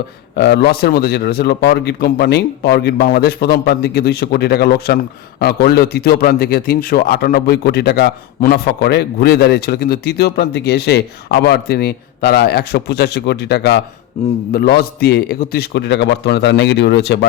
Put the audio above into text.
লসের মধ্যে যেটা রয়েছে, power grid company, power grid Bangladesh প্রথম প্রান্তিকে 200 কোটি টাকা লোকসান করলেও তৃতীয় প্রান্তিকে 398 কোটি টাকা মুনাফা করে ঘুরে দাঁড়িয়েছিল। কিন্তু তৃতীয় প্রান্তিকে এসে আবার তারা 185 কোটি টাকা লস দিয়ে 31 কোটি টাকা বর্তমানে তারা নেগেটিভ রয়েছে।